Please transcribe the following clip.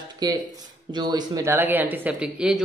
के जो इसमें डाला गया एंटीसेप्टिक, ये जो।